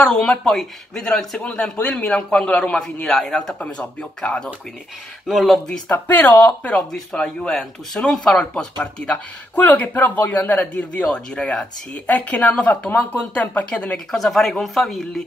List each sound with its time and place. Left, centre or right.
0.0 s speech: centre
3.5 s speech: centre
5.2 s speech: centre
5.9 s speech: left
14.1 s speech: centre